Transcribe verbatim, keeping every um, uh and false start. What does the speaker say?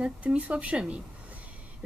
nad tymi słabszymi.